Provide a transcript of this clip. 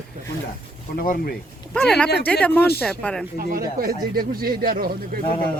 কোনটা কোনটা পারবো রে? পারেন, আপনি যেটা মন চায় পারেন। যেটা খুশি এইটা আরো। না না।